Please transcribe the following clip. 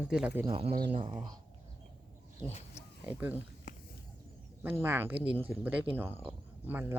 ที่ละพี่น้องมันเนาะ นี่ให้เบิ่ง มันม้างแผ่นดินขึ้นบ่ได้พี่น้องมัน